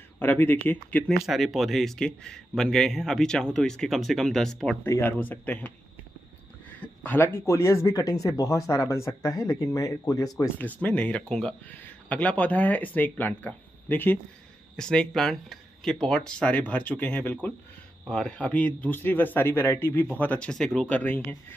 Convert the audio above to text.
और अभी देखिए कितने सारे पौधे इसके बन गए हैं। अभी चाहूँ तो इसके कम से कम 10 पॉट तैयार हो सकते हैं। हालांकि कोलियस भी कटिंग से बहुत सारा बन सकता है, लेकिन मैं कोलियस को इस लिस्ट में नहीं रखूँगा। अगला पौधा है स्नेक प्लांट का। देखिए स्नेक प्लांट के पॉट सारे भर चुके हैं बिल्कुल, और अभी दूसरी सारी वैरायटी भी बहुत अच्छे से ग्रो कर रही हैं।